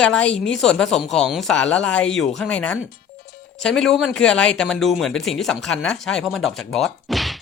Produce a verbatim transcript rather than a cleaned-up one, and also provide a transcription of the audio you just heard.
อะไร มีส่วนผสมของสารละลายอยู่ข้างในนั้น ฉันไม่รู้มันคืออะไร แต่มันดูเหมือนเป็นสิ่งที่สำคัญนะ ใช่ เพราะมัน drop จากบอส